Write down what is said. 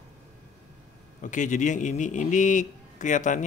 Oke, jadi yang ini kelihatannya.